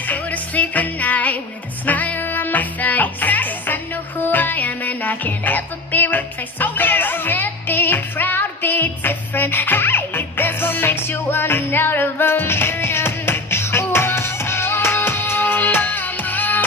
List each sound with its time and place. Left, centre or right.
0.1 s music: left